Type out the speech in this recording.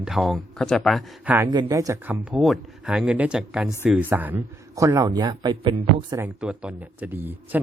ทอง เข้าใจปะหาเงินได้จากคำพูด หาเงินได้จากการสื่อสาร คนเหล่านี้ไปเป็นพวกแสดงตัวตนเนี่ยจะดีเช่น